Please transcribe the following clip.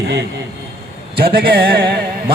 ಜೊತೆಗೆ.